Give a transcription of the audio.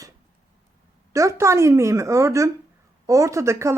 4 tane ilmeğimi ördüm. Ortada kalan